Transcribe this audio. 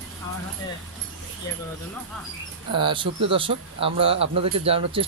আমার হাতে ইয়ে করার জন্য। হ্যাঁ। সুপ্রিয় দর্শক, আমরা আপনাদেরকে জানানোর চেষ্টা।